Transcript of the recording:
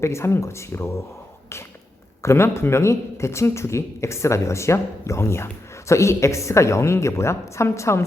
빼기 3인 거지. 이렇게. 그러면 분명히 대칭축이 x가 몇이야? 0이야. 그래서 이 x가 0인 게 뭐야? 3차